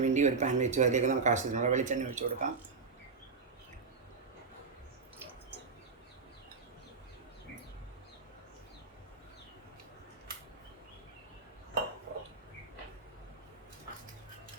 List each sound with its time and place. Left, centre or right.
0.0 s speech: right